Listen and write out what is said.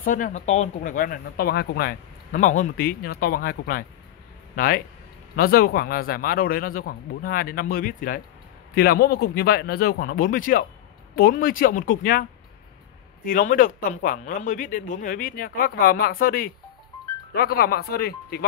Search nhá, nó to hơn cục này của em này, nó to bằng hai cục này, nó mỏng hơn một tí nhưng nó to bằng hai cục này. Đấy, nó rơi vào khoảng là giải mã đâu đấy nó rơi khoảng 42 đến 50 bit gì đấy. Thì là mỗi một cục như vậy nó rơi khoảng là 40 triệu. 40 triệu một cục nhá. Thì nó mới được tầm khoảng 50 bit đến 40 bit nhá. Các bác vào mạng search đi. Các bác cứ vào mạng search đi thì các